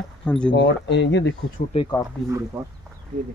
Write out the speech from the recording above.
हाँ जी। और ये देखो छोटे काप भी मेरे पास, ये।